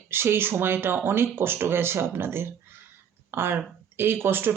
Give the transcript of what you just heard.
সেই সময়টা অনেক কষ্ট গেছে আপনাদের। আর এই কষ্টটা।